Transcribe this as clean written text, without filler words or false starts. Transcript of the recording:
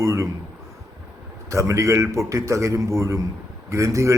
ധമനികൾ പൊട്ടിത്തകരുമ്പോഴും ഗ്രന്ഥികൾ.